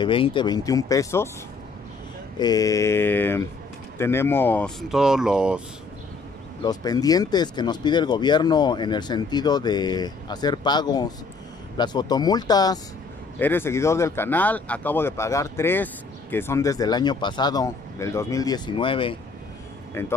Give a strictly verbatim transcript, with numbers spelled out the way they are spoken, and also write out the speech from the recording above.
veinte, veintiún pesos. Eh, tenemos todos los, los pendientes que nos pide el gobierno en el sentido de hacer pagos. Las fotomultas, eres seguidor del canal, acabo de pagar tres que son desde el año pasado, del dos mil diecinueve. Entonces,